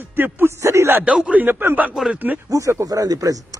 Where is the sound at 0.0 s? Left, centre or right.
Right.